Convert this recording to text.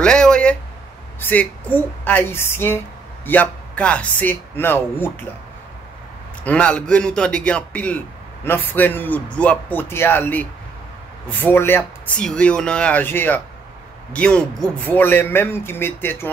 Yo ye, se kou Ayisyen y ap kase nan wout la. Malgre nou tande gen anpil nan frè nou yo dlo ap pote ale, vòlè ap tire yo nan raje a. Gen yon gwoup vòlè menm ki met tèt yo.